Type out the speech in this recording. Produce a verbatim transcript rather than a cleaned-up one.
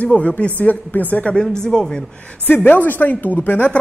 Desenvolver. Eu pensei, pensei e acabei não desenvolvendo. Se Deus está em tudo, penetra